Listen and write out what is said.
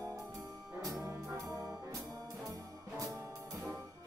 (no speech)